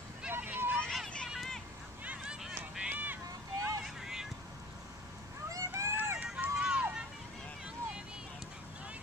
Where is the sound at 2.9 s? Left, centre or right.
Right.